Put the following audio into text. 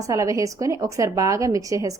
మసాలా వేసుకొని ఒకసారి బాగా మిక్స్ చేసేసుకోవాలి.